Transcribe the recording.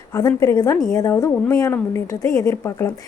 அதன் பிறகுதான் ஏதாவது உண்மையான முன்னேற்றத்தை எதிர்பார்க்கலாம்.